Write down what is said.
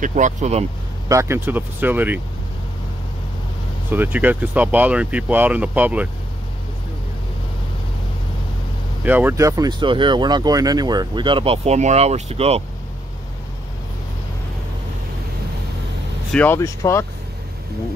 Kick rocks with them back into the facility so that you guys can stop bothering people out in the public. Yeah, we're definitely still here. We're not going anywhere. We got about 4 more hours to go. See all these trucks?